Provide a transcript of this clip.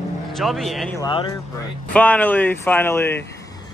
Could y'all be any louder? Finally, finally.